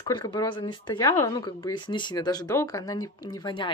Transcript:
Сколько бы роза ни стояла, ну, как бы, если не сильно даже долго, она не воняет.